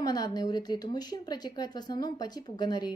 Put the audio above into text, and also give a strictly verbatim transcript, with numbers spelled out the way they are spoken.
Трихомонадный уретрит у мужчин протекает в основном по типу гонореи.